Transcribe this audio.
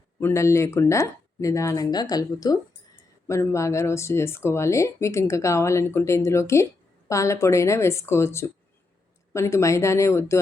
ఉండలు లేకుండా నిదానంగా కలుపుతూ మనం బాగా రోస్ట్ చేసుకోవాలి. మీకు ఇంకా కావాలనుకుంటే ఇందులోకి పాల పొడైనా వేసుకోవచ్చు. మనకి మైదానే వద్దు.